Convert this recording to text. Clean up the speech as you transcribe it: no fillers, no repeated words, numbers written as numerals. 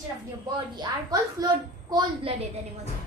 Of their body are called cold-blooded animals.